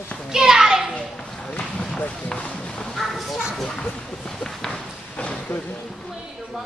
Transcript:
Get out of here!